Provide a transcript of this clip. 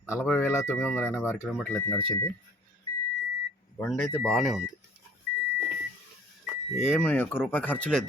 40,986 కిలోమీటర్లు అయితే నడిచింది. బండి అయితే బాగానే ఉంది, ఏమి ఒక్క రూపాయి ఖర్చు లేదు.